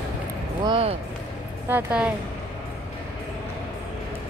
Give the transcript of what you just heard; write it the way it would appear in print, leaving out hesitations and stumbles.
What? Tatay.